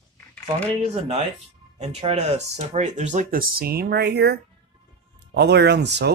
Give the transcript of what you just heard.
So I'm going to use a knife and try to separate. There's like the seam right here, all the way around the soap.